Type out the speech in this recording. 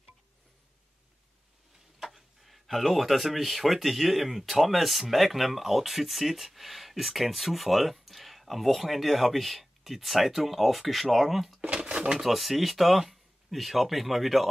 Hallo, dass ihr mich heute hier im Thomas Magnum Outfit seht, ist kein Zufall. Am Wochenende habe ich die Zeitung aufgeschlagen und was sehe ich da? Ich habe mich mal wieder